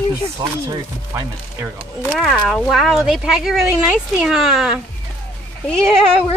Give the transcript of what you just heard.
Solitary confinement. Here we go. Yeah, wow, they pack it really nicely, huh? Yeah, we're